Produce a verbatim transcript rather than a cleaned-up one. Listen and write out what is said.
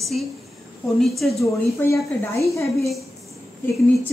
सी, और नीचे जोड़ी पे या कढ़ाई है भी एक नीचे।